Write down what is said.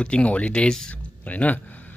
Holidays होइन।